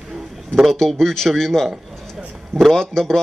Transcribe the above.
Братовбивча війна. Брат на брата.